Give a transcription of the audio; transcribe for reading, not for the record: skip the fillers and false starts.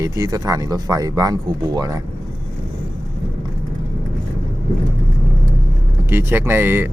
ที่สถานีรถไฟบ้านคูบัวนะ เมื่อกี้เช็คใน